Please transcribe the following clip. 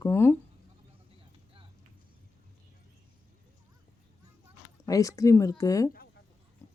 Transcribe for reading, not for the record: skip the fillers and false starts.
Ice cream இருக்குது.